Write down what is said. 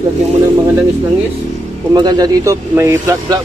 Lagyan mo ng mga langis-langis. Kung maganda dito, may flat.